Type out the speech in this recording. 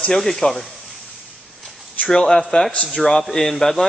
Tailgate cover. TrailFX drop-in bed liner.